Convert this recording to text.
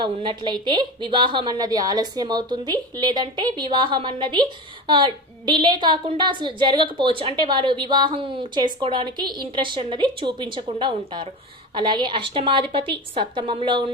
ఉన్నట్లయితే వివాహం అన్నది ఆలస్యం అవుతుంది, లేదంటే వివాహం అన్నది డిలే కాకుండా అసలు జరగకపోవచ్చు. అంటే వారు వివాహం చేసుకోవడానికి ఇంట్రెస్ట్ అన్నది చూపించకుండా ఉంటారు. అలాగే అష్టమాధిపతి సప్తమంలో.